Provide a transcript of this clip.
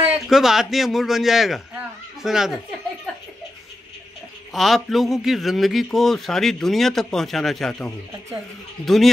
कोई बात नहीं है, मूड बन जाएगा। हाँ। सुना दो। आप लोगों की ज़िंदगी को सारी दुनिया तक पहुंचाना चाहता हूँ। अच्छा जी। दुनिया।